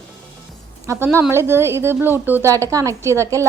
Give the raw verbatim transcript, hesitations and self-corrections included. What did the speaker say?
അപ്പം നമ്മളിത് ഇത് ബ്ലൂടൂത്തായിട്ട് കണക്ട് ചെയ്തൊക്കെ.